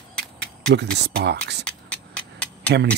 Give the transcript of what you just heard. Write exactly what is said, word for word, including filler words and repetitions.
Look at the sparks. How many